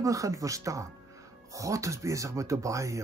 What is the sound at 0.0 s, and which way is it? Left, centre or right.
Speech, centre.